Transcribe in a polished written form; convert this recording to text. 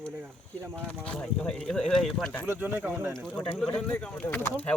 গুলোর জন্যই কামড় দেয় না। হ্যাঁ।